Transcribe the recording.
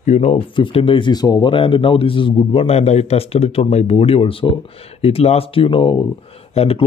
15 days is over, and now this is good one, and I tested it on my body also. It lasts, and